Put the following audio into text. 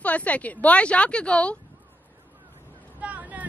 For a second. Boys, y'all can go. No.